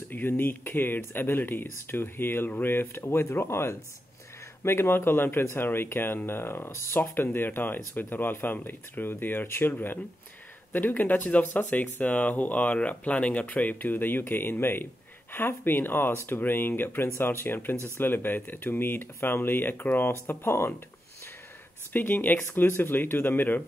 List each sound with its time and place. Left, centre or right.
0.1 s speech: left
21.9 s speech: left